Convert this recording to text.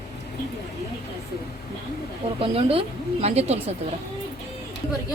ஒரு கொஞ்சோண்டு மஞ்சத்தூள் சேர்த்துக்கிறேன்.